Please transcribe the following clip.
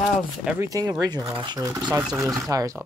Have everything original, actually, besides the wheels and tires.